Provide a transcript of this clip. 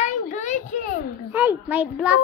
I'm glitching. Hey, my block.